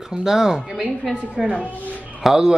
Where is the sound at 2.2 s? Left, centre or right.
Centre.